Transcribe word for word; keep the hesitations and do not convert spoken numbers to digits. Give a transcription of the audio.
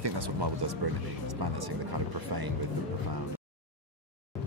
I think that's what Marvel does brilliantly, is balancing the kind of profane with the profound.